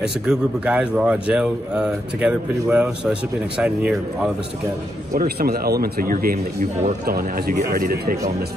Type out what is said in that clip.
It's a good group of guys. We're all gel together pretty well, so it should be an exciting year, all of us together. What are some of the elements of your game that you've worked on as you get ready to take on this